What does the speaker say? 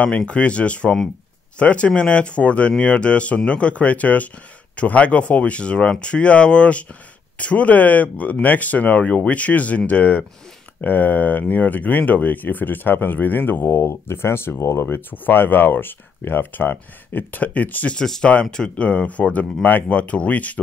Increases from 30 minutes for the near the Sundhnúka craters to Hagafell, which is around 3 hours, to the next scenario, which is in the near the Grindavik, if it happens within the wall, defensive wall of it, to 5 hours. We have time. It's just time to for the magma to reach